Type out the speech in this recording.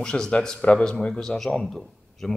Muszę zdać sprawę z mojego zarządu, że